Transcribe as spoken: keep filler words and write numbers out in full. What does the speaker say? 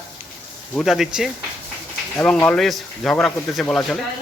গুঁতা দিচ্ছে এবং অলওয়েজ ঝগড়া করতেছে বলা চলে।